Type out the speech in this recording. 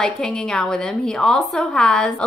Like hanging out with him. He also has a